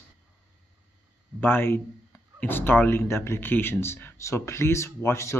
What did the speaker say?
by installing the applications. So please watch till